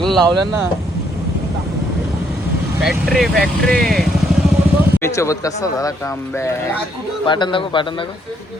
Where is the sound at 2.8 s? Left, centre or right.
Centre.